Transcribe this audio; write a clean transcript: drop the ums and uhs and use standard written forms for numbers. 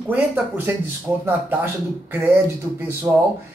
50% de desconto na taxa do crédito pessoal.